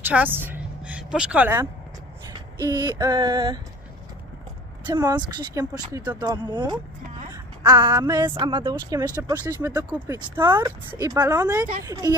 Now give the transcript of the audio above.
Czas po szkole i Tymon z Krzyśkiem poszli do domu, a my z Amadeuszkiem jeszcze poszliśmy dokupić tort i balony. Tak. I